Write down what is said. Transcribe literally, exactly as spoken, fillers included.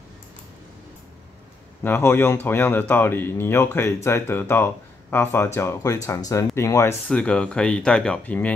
然后用同样的道理，你又可以再得到阿尔法角会产生另外四个可以代表平面。